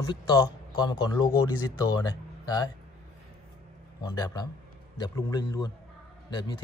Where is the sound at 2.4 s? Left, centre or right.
Centre.